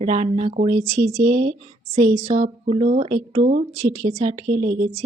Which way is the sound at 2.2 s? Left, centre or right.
Right.